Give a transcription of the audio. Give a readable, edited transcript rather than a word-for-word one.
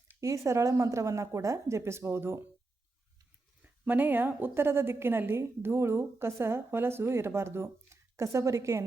ಈ ಸರಳ ಮಂತ್ರವನ್ನು ಕೂಡ ಜಪಿಸಬಹುದು. ಮನೆಯ ಉತ್ತರದ ದಿಕ್ಕಿನಲ್ಲಿ ಧೂಳು, ಕಸ, ಹೊಲಸು ಇರಬಾರ್ದು. ಕಸಬರಿಕೆಯನ್ನು.